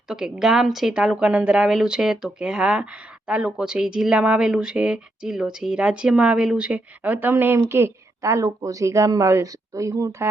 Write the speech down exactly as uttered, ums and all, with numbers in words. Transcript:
તો કે ગામ છે એ તાલુકાના અંદર આવેલું છે, તો કે હા. તાલુકો છે એ જિલ્લામાં આવેલું છે, જિલ્લો છે એ રાજ્યમાં આવેલું છે. હવે તમને એમ કે તાલુકો છે એ ગામમાં આવેલું છે, તો એ શું થાય?